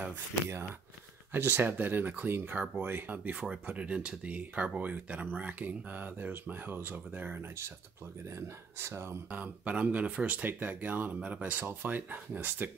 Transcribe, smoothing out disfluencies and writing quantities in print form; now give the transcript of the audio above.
I just have that in a clean carboy before I put it into the carboy that I'm racking. There's my hose over there, and I just have to plug it in. So, but I'm going to first take that gallon of metabisulfite. I'm going to stick